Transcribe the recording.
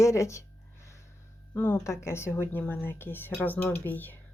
Ну, таке сьогодні в мене якийсь разнобій.